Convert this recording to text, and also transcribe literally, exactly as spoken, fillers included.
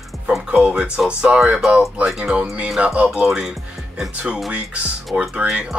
from COVID. So sorry about like, you know, me not uploading in two weeks or three.